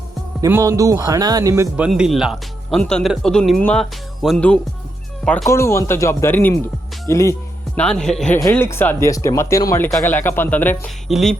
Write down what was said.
ನಿಮ್ಮ ಒಂದು ಹಣ ನಿಮಗೆ ಬಂದಿಲ್ಲ ಅಂತಂದರೆ ಅದು ನಿಮ್ಮ ಒಂದು ಪಡ್ಕೊಳ್ಳುವಂಥ ಜವಾಬ್ದಾರಿ ನಿಮ್ಮದು. ಇಲ್ಲಿ ನಾನು ಹೇಳಲಿಕ್ಕೆ ಸಾಧ್ಯ ಅಷ್ಟೇ, ಮತ್ತೇನು ಮಾಡಲಿಕ್ಕಾಗಲ್ಲ. ಯಾಕಪ್ಪ ಅಂತಂದರೆ ಇಲ್ಲಿ.